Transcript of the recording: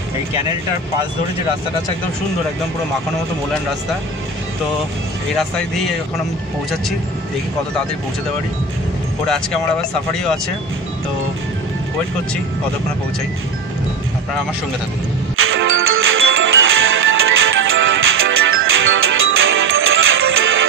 এই ক্যানেলটার পাশ ধরে যে রাস্তাটা আছে একদম সুন্দর, একদম পুরো মাখানোর মতো মোলায়েম রাস্তা। তো এই রাস্তায় দিয়ে এখন আমি পৌঁছাচ্ছি, দেখি কত তাড়াতাড়ি পৌঁছাতে পারি। পরে আজকে আমার আবার সাফারিও আছে, তো ওয়েট করছি কতক্ষণে পৌঁছাই। আপনারা আমার সঙ্গে থাকুন।